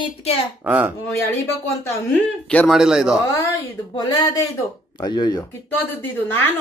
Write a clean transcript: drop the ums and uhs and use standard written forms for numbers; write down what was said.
ಇತ್ಕೆ ಎಳಿಬೇಕು ಅಂತ. ಕೇರ್ ಮಾಡಿಲ್ಲ ಇದು. ಇದು ಬೊಲೆ ಅದೇ ಇದು. ಅಯ್ಯೋ ಕಿತ್ತೋದದ್ದು ಇದು. ನಾನು.